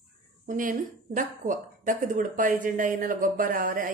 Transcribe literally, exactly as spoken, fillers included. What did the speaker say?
ಉನೇನು ದಕ್ಕುವ ದಕ್ಕದ ಬುಡಪ ಇಜೆಂಡ ಏನೆಲ್ಲ ಗೊಬ್ಬರ ಅವರೆ.